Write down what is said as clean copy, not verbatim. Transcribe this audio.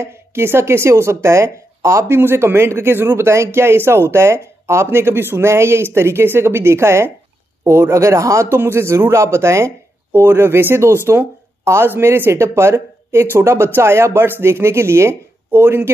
कि ऐसा कैसे हो सकता है। आप भी मुझे कमेंट करके ज़रूर बताएं, क्या ऐसा होता है, आपने कभी सुना है या इस तरीके से कभी देखा है? और अगर हाँ तो मुझे ज़रूर आप बताएं। और वैसे दोस्तों, आज मेरे सेटअप पर एक छोटा बच्चा आया बर्ड्स देखने के लिए और इनके।